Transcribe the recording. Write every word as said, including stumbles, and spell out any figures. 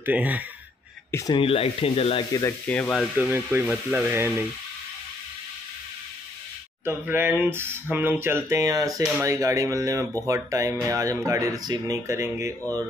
हैं इतनी लाइटें जला के रखे हैं फालतू में, कोई मतलब है नहीं। तो फ्रेंड्स हम लोग चलते हैं यहाँ से, हमारी गाड़ी मिलने में बहुत टाइम है, आज हम गाड़ी रिसीव नहीं करेंगे। और।